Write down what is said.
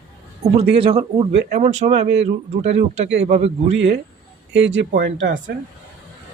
উপর দিকে যখন উঠবে এমন সময় আমি এই রোটারি হুকটাকে এভাবে ঘুরিয়ে এই যে পয়েন্টটা আছে।